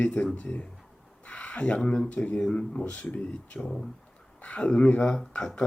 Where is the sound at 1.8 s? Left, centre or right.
Left.